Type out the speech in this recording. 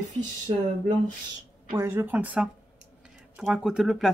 Fiches blanches. Ouais, je vais prendre ça pour à côté le plateau.